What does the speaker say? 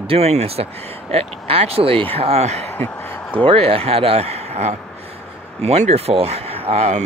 Doing this stuff. Actually, Gloria had a wonderful